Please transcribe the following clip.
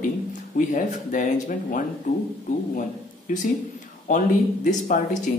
We have the arrangement 1 2 2 1. You see, only this part is changing.